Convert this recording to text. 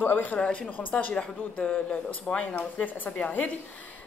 أواخر 2015 إلى حدود الأسبوعين أو 3 أسابيع هذه.